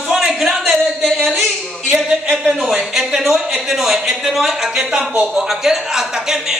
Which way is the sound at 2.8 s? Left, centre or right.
Centre.